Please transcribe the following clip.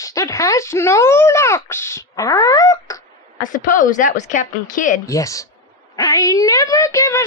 That has no locks. Ark! I suppose that was Captain Kidd. Yes. I never give a